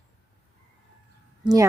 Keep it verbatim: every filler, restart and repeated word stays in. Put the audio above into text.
Yeah.